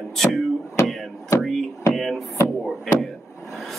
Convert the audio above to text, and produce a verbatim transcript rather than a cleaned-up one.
Two and three and four and.